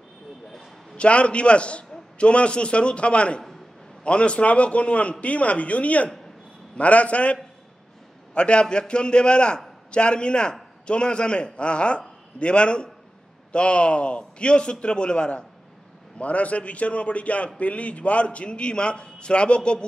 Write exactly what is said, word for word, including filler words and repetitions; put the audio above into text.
ચાર દિવસ ચોમાસું શરૂ થવાને અને શ્રાવકોનું આમ ટીમ આવી, યુનિયન. મારા સાહેબ અટે આપ વ્યાખ્યાન દેવારા ચાર મહિના ચોમાસામાં? હા હા દેવારો. તો કયો સૂત્ર બોલવારા? મારા સાહેબ વિચારમાં પડી ગયા, પહેલી જ વાર જિંદગીમાં શ્રાવકો.